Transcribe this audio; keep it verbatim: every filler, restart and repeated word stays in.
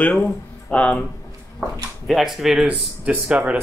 Um, the excavators discovered a